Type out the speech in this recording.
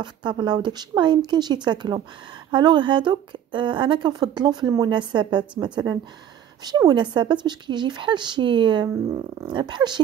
في الطابله وداكشي ما يمكنش يتاكلهم. Alors هادوك أنا كنفضلهم في المناسبات، مثلا في شي مناسبات باش كيجي بحال شي.